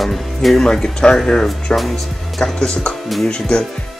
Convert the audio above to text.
Here my Guitar Hero drums. Got this a couple years ago.